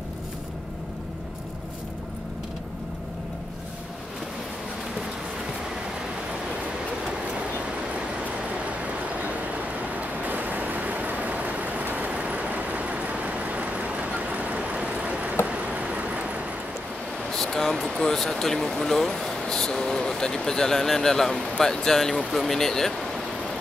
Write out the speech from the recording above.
Sekarang pukul 1.50. So tadi perjalanan dalam 4 jam 50 minit je.